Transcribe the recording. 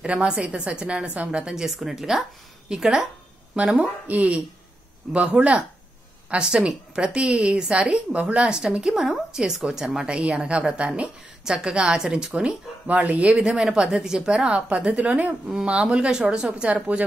రమాసహిత సత్యనారాయణ స్వామి వ్రతం చేసుకున్నట్లుగా ఇక్కడ మనము ఈ బహుళ అష్టమి ప్రతిసారి బహుళ అష్టమికి మనం చేసుకోవచ్చు అనమాట. ఈ అనఘా వ్రతాన్ని చక్కగా ఆచరించుకొని వాళ్ళు ఏ విధమైన పద్ధతి చెప్పారో ఆ పద్ధతిలోనే మామూలుగా షోడశోపచార పూజ.